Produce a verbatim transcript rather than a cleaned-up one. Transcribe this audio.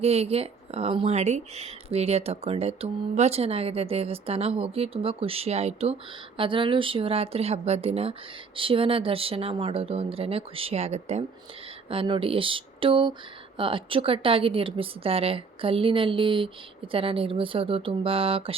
ಹೀಗೆ ಮಾಡಿ ವಿಡಿಯೋ ತಕ್ಕೊಂಡೆ. ತುಂಬ ಚೆನ್ನಾಗಿದೆ ದೇವಸ್ಥಾನ, ಹೋಗಿ ತುಂಬ ಖುಷಿ ಆಯಿತು. ಅದರಲ್ಲೂ ಶಿವರಾತ್ರಿ ಹಬ್ಬದ ದಿನ ಶಿವನ ದರ್ಶನ ಮಾಡೋದು ಅಂದ್ರೇ ಖುಷಿ ಆಗುತ್ತೆ. ನೋಡಿ ಎಷ್ಟು ಅಚ್ಚುಕಟ್ಟಾಗಿ ನಿರ್ಮಿಸಿದ್ದಾರೆ. ಕಲ್ಲಿನಲ್ಲಿ ಈ ಥರ ನಿರ್ಮಿಸೋದು ತುಂಬ ಕಷ್ಟ.